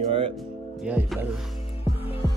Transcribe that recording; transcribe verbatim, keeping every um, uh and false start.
You alright? Yeah, you better.